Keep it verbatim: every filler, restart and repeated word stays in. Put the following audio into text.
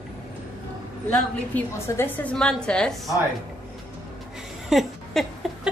Lovely people. So this is Mantis. Hi.